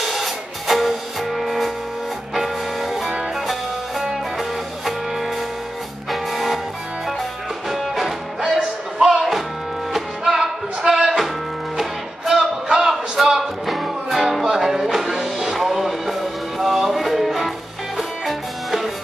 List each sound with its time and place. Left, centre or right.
0.0 s music: centre
7.7 s music: centre
8.4 s music: right
9.1 s music: centre
11.8 s music: centre
12.6 s a sound: centre
13.7 s music: centre